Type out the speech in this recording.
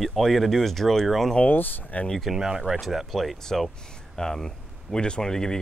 All you gotta do is drill your own holes and you can mount it right to that plate. So we just wanted to give you